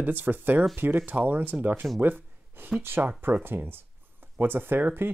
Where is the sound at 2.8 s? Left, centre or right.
Right.